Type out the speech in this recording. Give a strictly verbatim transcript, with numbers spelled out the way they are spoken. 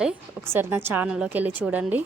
ఒకసారి నా ఛానల్లోకి వెళ్ళి చూడండి.